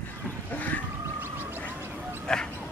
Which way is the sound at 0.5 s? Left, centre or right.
Left.